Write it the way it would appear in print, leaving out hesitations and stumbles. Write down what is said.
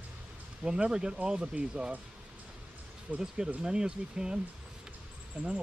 We'll never get all the bees off. We'll just get as many as we can, and then we'll